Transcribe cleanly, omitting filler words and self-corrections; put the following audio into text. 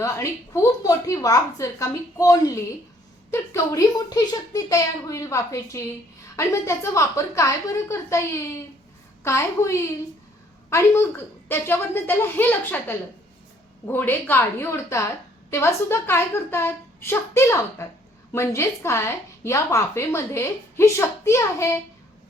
आणि खूप मोठी वाफ जर का मी कोंडली तर केवढी मोठी शक्ती तयार होईल वाफेची आणि मग त्याचा वापर काय बरं करता येईल, काय होईल? आणि मग त्याच्यावरनं त्याला हे लक्षात आलं, घोडे गाडी ओढतात तेव्हा सुद्धा काय करतात? शक्ती लावतात. म्हणजेच काय, या वाफेमध्ये ही शक्ती आहे.